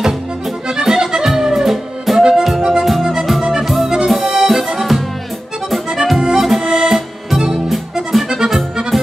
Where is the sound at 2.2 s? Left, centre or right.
Centre.